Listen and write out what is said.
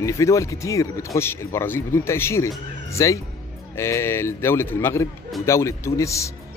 ان في دول كتير بتخش البرازيل بدون تأشيرة، زي دولة المغرب ودولة تونس.